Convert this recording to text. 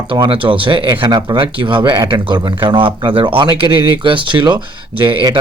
বর্তমানে চলছে, এখানে আপনারা কিভাবে অ্যাটেন্ড করবেন, কারণ আপনাদের অনেকেরই রিকোয়েস্ট ছিল যে এটা।